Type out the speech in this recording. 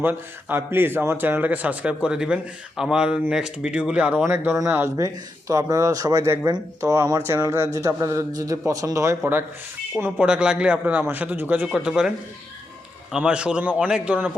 আর please আমার চ্যানেলটাকে subscribe করে দিবেন। আমার নেক্সট ভিডিওগুলি আরও অনেক ধরনের আসবে, তো আপনারা সবাই দেখবেন। তো আমার চ্যানেলটা যদি আপনাদের পছন্দ হয়, প্রোডাক্ট কোনো প্রোডাক্ট লাগলে আপনারা আমার সাথে যোগাযোগ করতে পারেন। আমার শোরুমে অনেক ধরনের।